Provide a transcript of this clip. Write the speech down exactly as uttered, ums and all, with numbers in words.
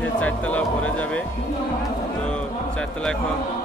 চারতলা ভরে যাবে। তো চারতলা এখন।